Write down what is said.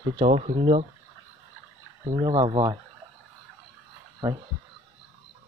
Cái chỗ hứng nước vào vòi. Đấy.